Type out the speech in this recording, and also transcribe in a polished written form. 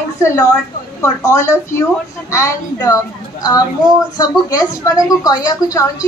Thanks a lot for all of you and ମୁଁ ସବୁ guest ମାନଙ୍କୁ କହିବାକୁ ଚାହୁଁଛି।